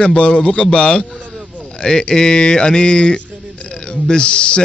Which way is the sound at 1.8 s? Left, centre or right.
Left.